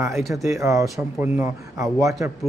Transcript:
এটাতে সম্পূর্ণ ওয়াটারপ্রুফ।